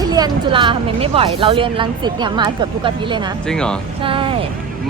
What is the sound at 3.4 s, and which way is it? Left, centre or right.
Speech, centre.